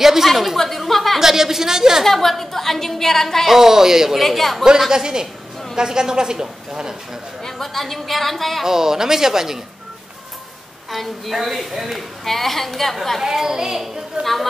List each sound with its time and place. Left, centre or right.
0.0 s a sound: centre
1.2 s a sound: centre
2.0 s a woman's voice: centre
3.5 s speech: centre
4.2 s a woman's voice: centre
4.8 s a woman's voice: right
7.5 s a woman's voice: centre
8.6 s speech: centre
10.9 s a woman's voice: centre
13.2 s speech: centre
14.2 s a woman's voice: right